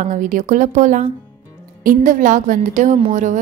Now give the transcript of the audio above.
வாங்க வீடியோக்குள்ளே போகலாம். இந்த vlog வந்துட்டு மோரோவர்.